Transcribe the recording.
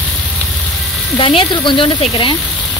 தனியாத்தூள் கொஞ்சோண்டு சேர்க்குறேன்.